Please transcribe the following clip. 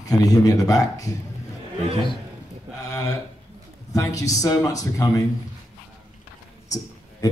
Can you hear me at the back? Okay. Thank you so much for coming.